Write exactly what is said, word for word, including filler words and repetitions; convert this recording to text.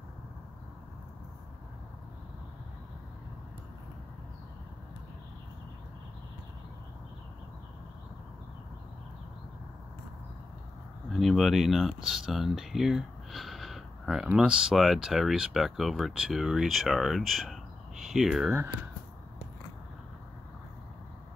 Anybody not stunned here? All right, I'm gonna slide Tyrese back over to recharge here.